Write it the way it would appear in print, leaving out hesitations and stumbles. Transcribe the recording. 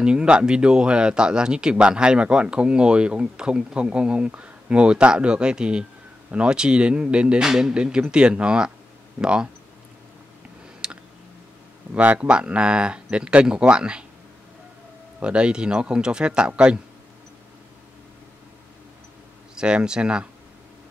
Những đoạn video hay là tạo ra những kịch bản hay mà các bạn không ngồi, không ngồi tạo được ấy thì nó chi đến kiếm tiền, phải không ạ? Đó. Và các bạn là đến kênh của các bạn này. Ở đây thì nó không cho phép tạo kênh. Xem nào.